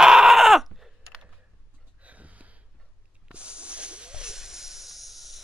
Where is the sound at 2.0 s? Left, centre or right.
Right.